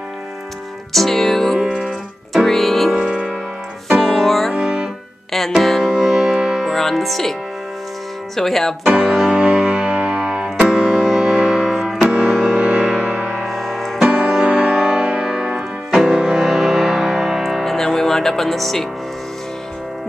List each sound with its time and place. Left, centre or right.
0.9 s music: centre
3.0 s music: centre
4.0 s music: centre
5.9 s music: centre
6.7 s music: centre
8.4 s speech: centre
9.3 s music: right
11.7 s music: centre
12.1 s music: centre
13.4 s music: centre
14.0 s music: right; by 17.6 s centre
17.6 s music: centre